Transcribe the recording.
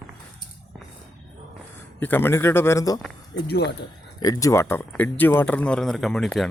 ഈ കമ്മ്യൂണിറ്റിയുടെ പേരെന്തോ? Edge water. Edge water. Edge water എന്ന് പറയുന്നൊരു കമ്മ്യൂണിറ്റിയാണ്.